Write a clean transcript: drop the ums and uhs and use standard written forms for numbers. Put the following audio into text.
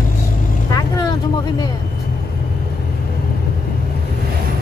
Tá grande o movimento.